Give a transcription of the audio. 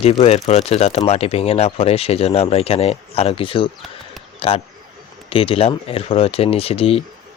দিব। এরপর হচ্ছে যাতে মাটি ভেঙে না পড়ে সেজন্য আমরা এখানে আরও কিছু কাঠ দিয়ে দিলাম। এরপর হচ্ছে নিচে দিয়ে।